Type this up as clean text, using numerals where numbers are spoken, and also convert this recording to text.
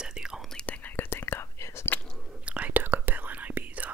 The only thing I could think of is I took a pill in Ibiza.